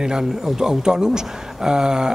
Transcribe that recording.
Eren autònoms.